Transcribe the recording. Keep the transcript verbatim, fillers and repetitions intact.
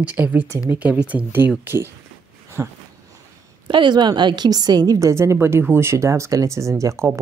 Everything, make everything dey okay. Huh. That is why I keep saying, if there's anybody who should have skeletons in their cupboard,